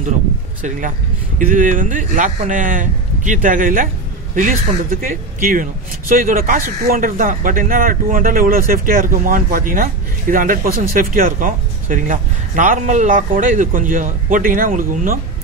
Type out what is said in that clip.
வந்துடும், சரிங்களா? இது வந்து லாக் பண்ண கீ தேவையில்லை, ரிலீஸ் பண்ணுறதுக்கு கீ வேணும். ஸோ இதோட காசு 200 தான். பட் என்னடா 200 இவ்வளோ சேஃப்டியாக இருக்குமான்னு பார்த்தீங்கன்னா இது 100% சேஃப்டியாக இருக்கும், சரிங்களா? நார்மல் லாக்கோட இது கொஞ்சம் போட்டிங்கன்னா உங்களுக்கு இன்னும்